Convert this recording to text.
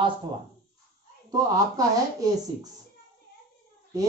Last one, तो आपका है A6।